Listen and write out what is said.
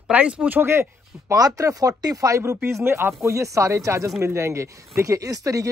Price पूछोगे मात्र 45 rupees में आपको ये सारे चार्जर्स मिल जाएंगे। देखिए इस तरीके।